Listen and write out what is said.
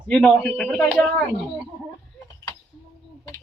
You know, ano tayo dyan?